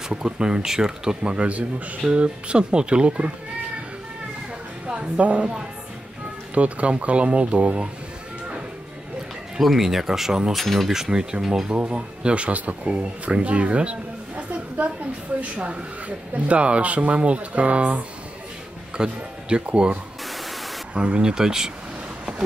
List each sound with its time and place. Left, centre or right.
0.1 s speech: right
4.8 s a woman's voice: right
9.6 s speech: centre
10.5 s speech: centre
10.9 s speech: centre
11.7 s speech: right; by 21.7 s centre